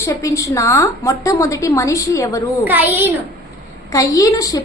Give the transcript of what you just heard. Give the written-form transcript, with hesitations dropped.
శపించిన మొట్టమొదటి మనిషి ఎవరు? కయీను. కయీను.